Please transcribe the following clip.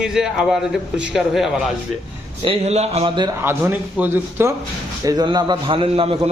যে আবার এটা পরিষ্কার হয়ে আবার আসবে। এই হলো আমাদের আধুনিক প্রযুক্ত। এই জন্য আমরা ধানের নামে কোনো।